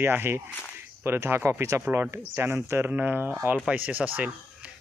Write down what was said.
आहे. परत हा कॉफीचा प्लॉट, त्यानंतर ऑल स्पायसेस असेल.